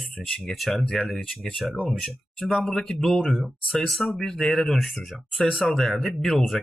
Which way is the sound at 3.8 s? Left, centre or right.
Centre.